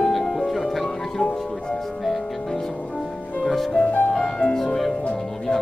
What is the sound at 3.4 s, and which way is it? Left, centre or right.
Music, centre.